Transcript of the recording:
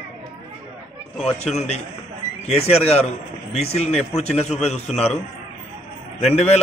వచ్చి నుండి కేసీఆర్ గారు బీసీలను ఎప్పుడు చిన్న చూపే చూస్తున్నారు. 2000.